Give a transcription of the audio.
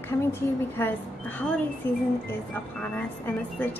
Coming to you because the holiday season is upon us and this is the